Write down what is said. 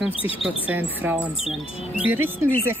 50% Frauen sind. Wir richten diese